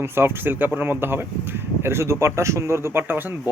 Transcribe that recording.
Soft silk কাপড়ের মধ্যে হবে। এটা হচ্ছে দুপাট্টা, সুন্দর দুপাট্টা পাচ্ছেন।